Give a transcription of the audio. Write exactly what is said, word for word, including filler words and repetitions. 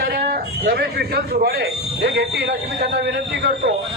रमेश विठ्ठल सुरवाडे हे घेतील अशी मी त्यांना विनंती करतो.